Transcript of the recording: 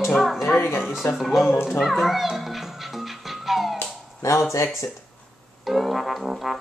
Token there, you got yourself a Mumbo token. Now let's exit.